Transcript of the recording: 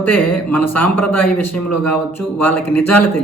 మన సాంప్రదాయ విషయంలో కావచ్చు, వాళ్ళకి నిజాలు తెలియదు.